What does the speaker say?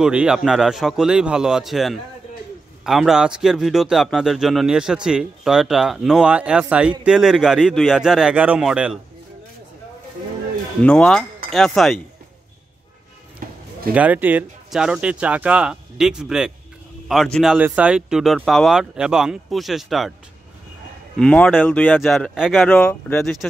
করি আপনারা সকলেই ভালো আছেন। আমরা আজকের ভিডিওতে আপনাদের জন্য নিয়ে এসেছি টয়োটা নোয়া এসআই তেলের গাড়ি, 2011 মডেল নোয়া এসআই। গাড়িটির চারটি চাকা disc brake, original SI, two door power এবং push start. Model 2011, registration.